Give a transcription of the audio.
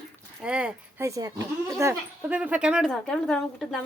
হ্যাঁ হয়েছে একটা। ধর, ক্যামেরাটা ধর, ক্যামেরা ধর, আমার গোটা।